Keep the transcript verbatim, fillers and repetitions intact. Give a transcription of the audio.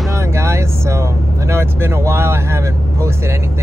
On, guys? So I know it's been a while I haven't posted anything.